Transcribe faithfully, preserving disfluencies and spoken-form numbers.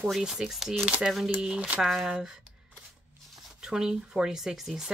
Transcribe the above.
forty, sixty, seventy, five, twenty, forty, sixty,